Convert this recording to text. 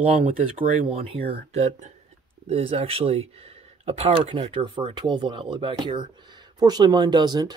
Along with this gray one here that is actually a power connector for a 12-volt outlet back here. Fortunately, mine doesn't.